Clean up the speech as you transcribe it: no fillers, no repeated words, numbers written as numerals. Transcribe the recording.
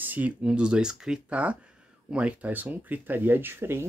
Se um dos dois critar, o Mike Tyson critaria diferente.